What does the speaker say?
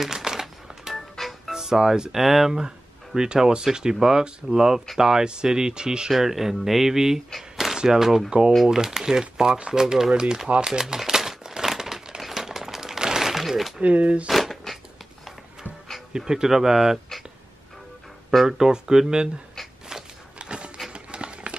Size M. Retail was 60 bucks. Love Thy City t-shirt in navy. See that little gold Kith box logo already popping. Here it is. He picked it up at Bergdorf Goodman.